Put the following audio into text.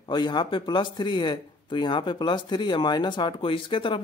और यहाँ पे +3 है तो यहाँ पे +3 या -8 को इसके तरफ।